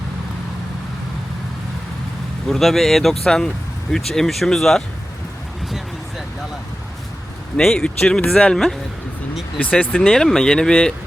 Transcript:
Burada bir E93 M3'ümüz var. 320 dizel, yalan. Ne? 320 dizel mi? Evet, kesinlikle. Bir ses dinleyelim mi? Yeni bir